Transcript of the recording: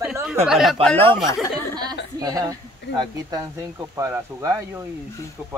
Para la paloma. Ajá. Aquí están 5 para su gallo y 5 para